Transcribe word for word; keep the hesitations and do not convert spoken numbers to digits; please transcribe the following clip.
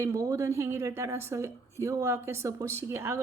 모든 행위를 따라서 여호와께서 보시기에 악을.